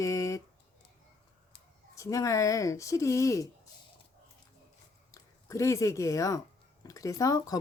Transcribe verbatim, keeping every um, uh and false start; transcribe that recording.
진행할 실이 그레이색이에요. 그래서